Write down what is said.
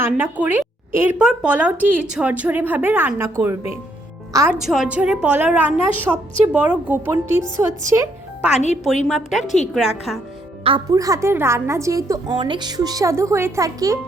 রান্না করে এরপর পোলাওটি ঝরঝরেভাবে রান্না করবে। আর ঝরঝরে পোলাও রান্নার সবচেয়ে বড় গোপন টিপস হচ্ছে পানির পরিমাপটা ঠিক রাখা। আপুর হাতের রান্না যেহেতু অনেক সুস্বাদু হয়ে থাকে,